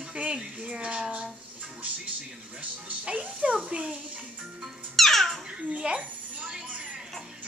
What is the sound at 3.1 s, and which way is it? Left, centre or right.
Speech, right.